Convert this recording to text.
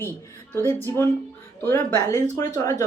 তোদের জীবন তোরা ব্যালেন্স করে চলার।